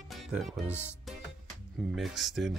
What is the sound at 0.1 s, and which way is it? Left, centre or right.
Speech, centre.